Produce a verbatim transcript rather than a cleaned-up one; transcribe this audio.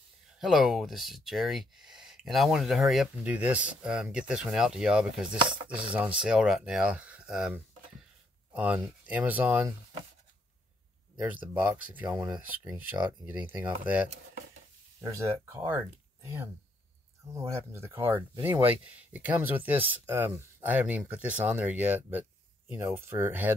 Hello, this is Jerry, and I wanted to hurry up and do this, um, get this one out to y'all because this, this is on sale right now um, on Amazon. There's the box if y'all wanna screenshot and get anything off of that. There's a card. Damn, I don't know what happened to the card. But anyway, it comes with this. Um, I haven't even put this on there yet, but, you know, for had.